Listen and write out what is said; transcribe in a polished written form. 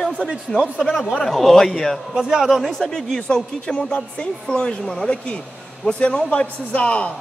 Eu não sabia disso não, tô sabendo agora. Olha. Rapaziada, eu nem sabia disso. Ó, o kit é montado sem flange, mano. Olha aqui. Você não vai precisar.